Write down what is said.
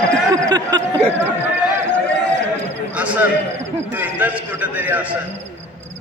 असल तो इथंच कुठेतरी असल.